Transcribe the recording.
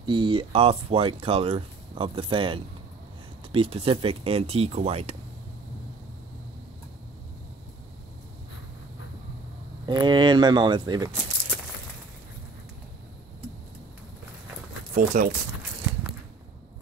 The off-white color of the fan. To be specific, antique white. And my mom is leaving. Full tilt.